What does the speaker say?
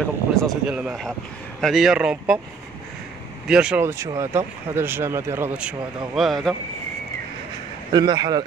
Localisation ديال المحل. هذه هي الرومبا ديال روضة الشهداء، هذا الجامع ديال روضة الشهداء، وهذا المحل.